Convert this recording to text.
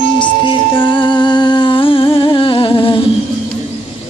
स्थिता।